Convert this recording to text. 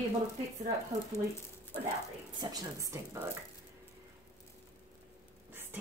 Be able to fix it up, hopefully, without the exception of the stink bug.